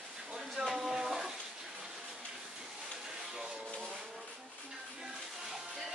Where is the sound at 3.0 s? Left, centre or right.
Centre.